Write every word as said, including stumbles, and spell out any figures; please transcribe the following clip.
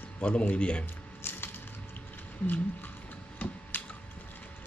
我都冇呢啲嘢。嗯。